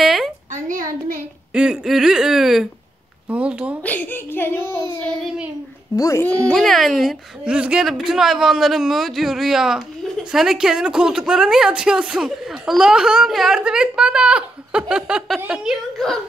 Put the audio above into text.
Anne yardım et. Ü, ürü ü. Ne oldu? Kendimi kontrol edemiyorum. Bu ne anne? Rüzgar bütün hayvanlara mö diyor Rüya. Sen de kendini koltuklara niye atıyorsun? Allah'ım yardım et bana. Rengimi kontrol.